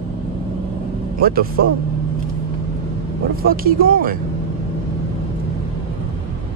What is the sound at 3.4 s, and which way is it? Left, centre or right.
Speech, right.